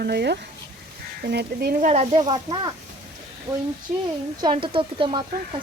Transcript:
నేనైతే దీని కూడా అదే వాటిన ఇంచు ఇంచు అంటు తొక్కితే మాత్రం.